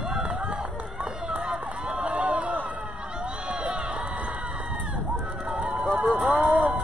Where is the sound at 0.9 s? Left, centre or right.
Centre.